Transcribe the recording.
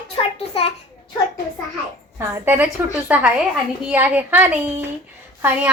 छोटूसा छोटूसा आहे. हा, त्यांना छोटूसा आहे आणि ही आहे हानी. हानी.